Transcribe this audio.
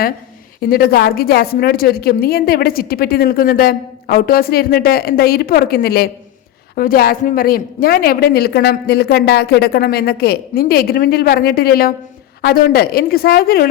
എന്നിട്ട് ഗാർഗി ജാസ്മിനോട് ചോദിക്കും, നീ എന്താ ഇവിടെ ചുറ്റിപ്പറ്റി നിൽക്കുന്നത്? ഔട്ട് ഹൗസിൽ ഇരുന്നിട്ട് എന്താ ഇരിപ്പ് ഉറക്കുന്നില്ലേ? അപ്പോൾ ജാസ്മിൻ പറയും, ഞാൻ എവിടെ നിൽക്കണം, നിൽക്കണ്ട, കിടക്കണം എന്നൊക്കെ നിന്റെ എഗ്രിമെന്റിൽ പറഞ്ഞിട്ടില്ലല്ലോ. അതുകൊണ്ട് എനിക്ക് സൗകര്യമുള്ള